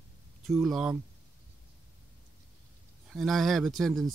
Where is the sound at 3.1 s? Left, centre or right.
Centre.